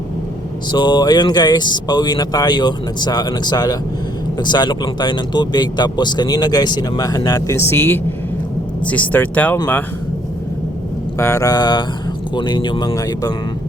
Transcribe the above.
So ayun guys, pauwi na tayo. Nagsalok lang tayo ng tubig. Tapos kanina guys, sinamahan natin si Sister Thelma para kunin yung mga ibang